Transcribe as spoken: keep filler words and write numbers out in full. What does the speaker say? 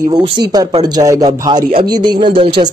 वो उसी पर पड़ जाएगा भारी। अब ये देखना दिलचस्प।